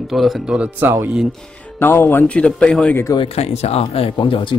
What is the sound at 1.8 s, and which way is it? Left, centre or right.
Speech, left.